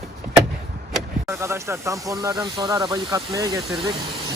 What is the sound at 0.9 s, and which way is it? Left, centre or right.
Speech, centre.